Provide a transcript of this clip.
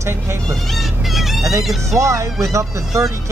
10K lift. And they can fly with up to 30